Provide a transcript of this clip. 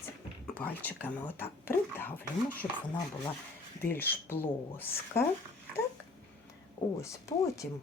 Пальчиками отак придавлюємо, щоб вона була більш плоска. Так? Ось потім.